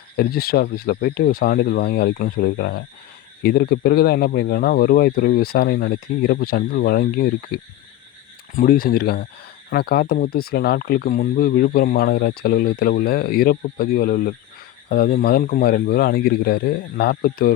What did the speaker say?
Register ஆஃபீஸில் போய்ட்டு ஒரு சான்றிதழ் வாங்கி அளிக்கணும்னு சொல்லியிருக்கிறாங்க. இதற்கு பிறகு தான் என்ன பண்ணியிருக்காங்கன்னா, வருவாய்த்துறை விசாரணை நடத்தி இறப்பு சான்றிதழ் வழங்கியும் இருக்குது, முடிவு செஞ்சுருக்காங்க. ஆனால் காத்தமுத்து சில நாட்களுக்கு முன்பு விழுப்புரம் மாநகராட்சி அலுவலகத்தில் உள்ள இறப்பு பதிவு அலுவலர், அதாவது மதன்குமார் என்பவர் அணுகியிருக்கிறாரு. 41.